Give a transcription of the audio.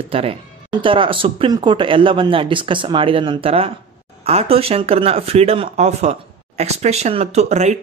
ಇರ್ತಾರೆ. ನಂತರ supreme court ಎಲ್ಲವನ್ನ ಡಿಸ್ಕಸ್ ಮಾಡಿದ ನಂತರ ಆಟೋ ಶಂಕರ್ನ freedom of expression ಮತ್ತು ರೈಟ್.